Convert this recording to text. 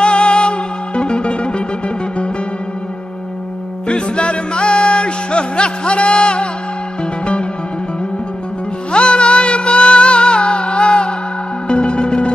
Düzlərimə şöhrət hara, harayıma.